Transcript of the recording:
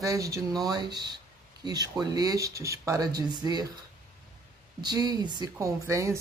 De nós que escolhestes para dizer, diz e convence.